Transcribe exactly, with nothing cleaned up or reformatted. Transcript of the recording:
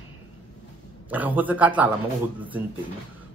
Re hotse ka tlala mo re hotseng teng.